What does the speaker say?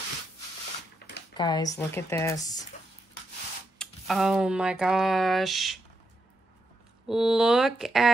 Guys, look at this. Oh my gosh. Look at